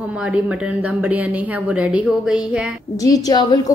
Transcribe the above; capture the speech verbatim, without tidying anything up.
हमारी मटन दम बिरयानी है वो रेडी हो गई है जी। चावल को।